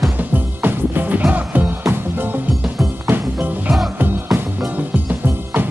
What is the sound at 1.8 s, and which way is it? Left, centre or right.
Music, right.